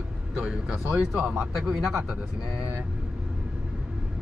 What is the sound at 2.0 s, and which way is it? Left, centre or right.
Speech, right.